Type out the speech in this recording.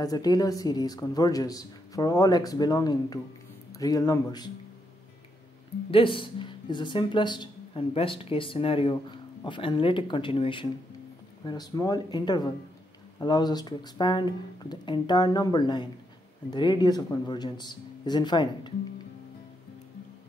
As the Taylor series converges for all x belonging to real numbers. This is the simplest and best case scenario of analytic continuation, where a small interval allows us to expand to the entire number line and the radius of convergence is infinite.